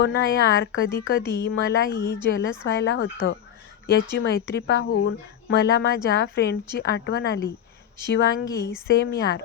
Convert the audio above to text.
हो ना यार, कधी कधी मलाही जेलस व्हायला होतं. याची मैत्री पाहून मला माझ्या फ्रेंडची आठवण आली. शिवांगी, सेम यार.